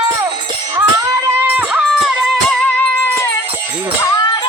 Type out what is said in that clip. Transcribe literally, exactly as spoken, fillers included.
Hare Hare. Hari.